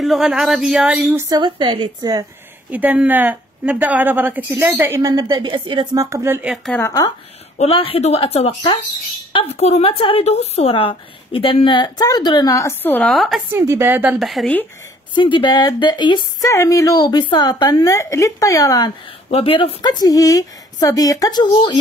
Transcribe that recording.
اللغة العربية للمستوى الثالث. إذا نبدأ على بركة الله. دائما نبدأ بأسئلة ما قبل القراءة. ألاحظ وأتوقع، أذكر ما تعرضه الصورة. إذا تعرض لنا الصورة السندباد البحري. سندباد يستعمل بساطا للطيران وبرفقته صديقته.